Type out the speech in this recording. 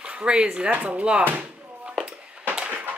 Crazy, that's a lot.